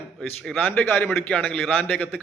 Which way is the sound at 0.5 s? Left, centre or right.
Left.